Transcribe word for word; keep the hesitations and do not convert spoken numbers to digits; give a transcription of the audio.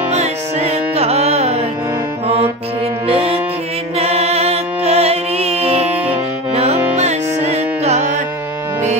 नमस्कार, हो खिन खिन करी नमस्कार।